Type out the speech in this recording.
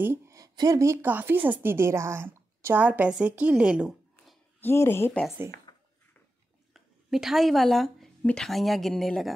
फिर भी काफ़ी सस्ती दे रहा है, 4 पैसे की ले लो, ये रहे पैसे। मिठाई वाला मिठाइयाँ गिनने लगा।